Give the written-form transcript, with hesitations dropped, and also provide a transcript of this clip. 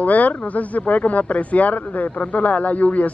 Llover, no sé si se puede como apreciar de pronto la lluvia.